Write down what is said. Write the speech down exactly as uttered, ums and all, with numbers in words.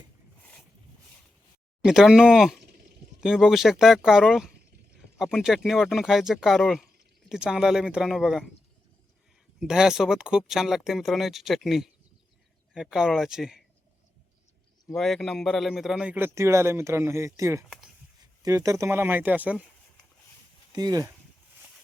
मित्रांनो, तुम्ही बघू शकता कारोळ. आपण चटणी वाटून खायचं कारोळ किती चांगलं आलं मित्रांनो बघा. दह्यासोबत खूप छान लागते मित्रांनो याची चटणी या कारोळाची. बघा, एक नंबर आले मित्रांनो. इकडे तीळ आले मित्रांनो. हे तीळ, तीळ तर तुम्हाला माहिती असेल तीळ.